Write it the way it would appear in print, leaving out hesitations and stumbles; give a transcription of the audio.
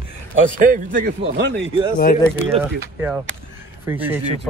Okay, if you take it for 100, that's it. Yo, appreciate you.